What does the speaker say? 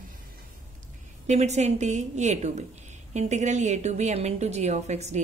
Limits ఏంటి? A to b. Integral a to b m into g of x.